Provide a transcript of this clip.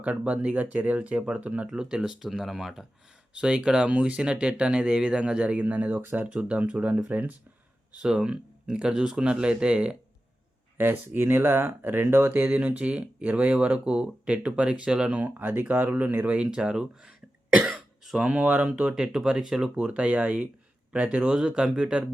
పకడ్బందీగా చర్యలు చేపడుతున్నట్లు తెలుస్తుందన్నమాట. సో ఇక్కడ ముగిసిన టెట్ అనేది ఏ విధంగా జరిగిందనేది ఒకసారి చూద్దాం చూడండి ఫ్రెండ్స్. సో ఇక్కడ చూసుకున్నట్లయితే ఈ నెల 2వ తేదీ నుంచి 20 వరకు టెట్ పరీక్షలను అధికారులు నిర్వహించారు. సోమవారంతో టెట్ పరీక్షలు పూర్తయ్యాయి. ప్రతిరోజు కంప్యూటర్.